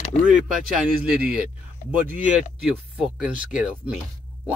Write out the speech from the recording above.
rape a Chinese lady yet, but yet you fucking scared of me.